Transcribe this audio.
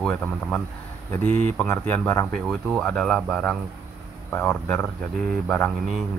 Ya teman-teman. Jadi pengertian barang PO itu adalah barang pre-order. Jadi barang ini